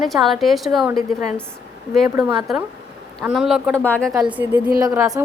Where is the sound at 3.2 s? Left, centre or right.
Centre.